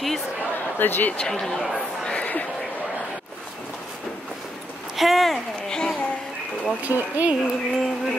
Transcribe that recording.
She's legit Chinese. Hey! Walking in.